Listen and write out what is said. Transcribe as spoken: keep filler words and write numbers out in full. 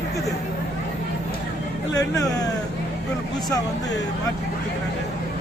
இருக்குது. இல்லை, என்ன புதுசாக வந்து மாற்றி கொடுத்துக்கிறாங்க?